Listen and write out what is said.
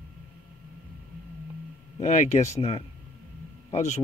I guess not. I'll just